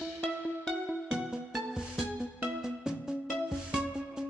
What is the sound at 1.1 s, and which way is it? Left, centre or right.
Music, centre.